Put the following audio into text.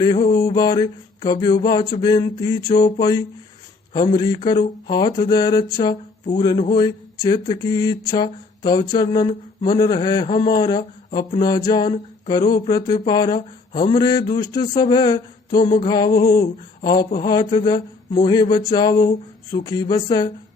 लेहु उबारी। कबियो बाच बेनती चौपई। हमरी करो हाथ दै रच्छा, पूरन होए चित्त की इच्छा। तव चरनन मन रहै हमारा, अपना जान करो प्रतिपारा। हमरे दुष्ट सभै तुम घावहु, आप हाथ दै मोहि बचावहु। सुखी बसै।